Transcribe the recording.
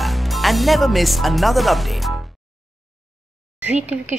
And never miss another update. Zee TV के।